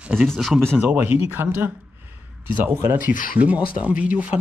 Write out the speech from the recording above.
Ihr seht, es ist schon ein bisschen sauber hier die Kante. Die sah auch relativ schlimm aus da im Video, fand